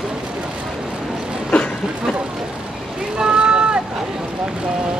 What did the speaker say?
감사합니다.